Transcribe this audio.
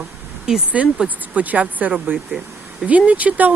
І син почав це робити. Він не читав.